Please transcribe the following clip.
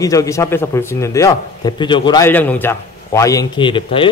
여기저기 샵에서 볼 수 있는데요. 대표적으로 알약농장, YNK 랩타일,